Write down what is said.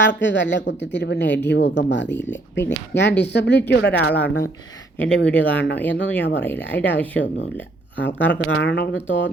ആൾക്ക് വല്ല കുത്തിത്തിരിപ്പ് നെഗറ്റീവും ഒക്കെ മതിയില്ലേ. പിന്നെ ഞാൻ ഡിസബിലിറ്റി ഉള്ള ഒരാളാണ്, എന്റെ വീഡിയോ കാണണം എന്നൊന്നും ഞാൻ പറയില്ല, അതിന്റെ ആവശ്യമൊന്നുമില്ല. ആൾക്കാർക്ക് കാണണമെന്ന് തോന്നുന്നു.